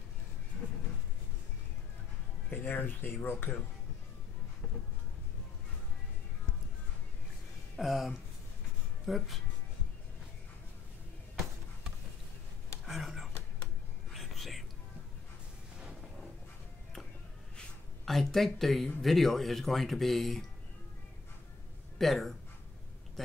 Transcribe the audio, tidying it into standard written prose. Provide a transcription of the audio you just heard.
Okay, there's the Roku. Oops. I don't know. Let's see. I think the video is going to be better.